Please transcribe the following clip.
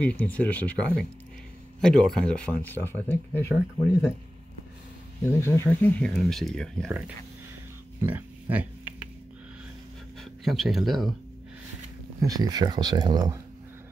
You consider subscribing. I do all kinds of fun stuff, I think. Hey, Shark, what do you think? You think so, Sharky? Here, let me see you. Yeah, right. Come here. Hey. Come say hello. Let's see if Shark will say hello.